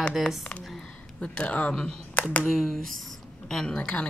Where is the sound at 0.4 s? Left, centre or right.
Left.